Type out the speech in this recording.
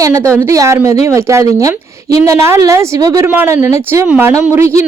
எண்ணத்தை வந்துட்டு யார் மீதையும் வைக்காதீங்க. இந்த நாளில் சிவபெருமானை நினைச்சு மனமுருகி.